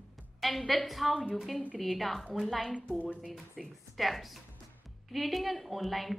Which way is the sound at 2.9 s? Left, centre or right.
Left.